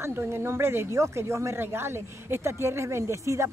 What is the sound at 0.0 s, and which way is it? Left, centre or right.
Speech, right.